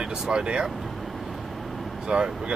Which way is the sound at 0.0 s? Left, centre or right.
Centre.